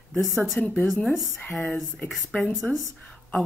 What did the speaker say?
This certain business has expenses of